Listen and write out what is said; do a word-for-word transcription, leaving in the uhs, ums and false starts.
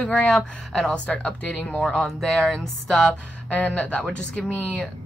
Instagram, and I'll start updating more on there and stuff, and that would just give me